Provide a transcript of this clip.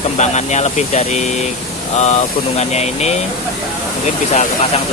Kembangannya lebih dari gunungannya ini mungkin bisa kepasang.